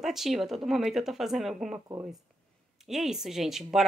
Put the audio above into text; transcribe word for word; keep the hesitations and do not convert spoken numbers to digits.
Ativa, todo momento eu tô fazendo alguma coisa. E é isso, gente. Bora.